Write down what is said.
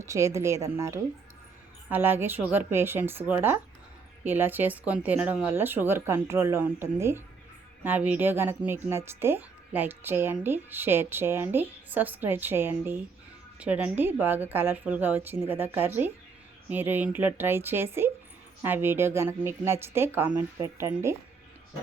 చేదు లేదన్నారు. అలాగే షుగర్ పేషెంట్స్ కూడా ఇలా చేసుకొని తినడం వల్ల షుగర్ కంట్రోల్లో ఉంటుంది. నా వీడియో కనుక మీకు నచ్చితే లైక్ చేయండి, షేర్ చేయండి, సబ్స్క్రైబ్ చేయండి. చూడండి, బాగా కలర్ఫుల్గా వచ్చింది కదా కర్రీ. మీరు ఇంట్లో ట్రై చేసి నా వీడియో కనుక మీకు నచ్చితే కామెంట్ పెట్టండి.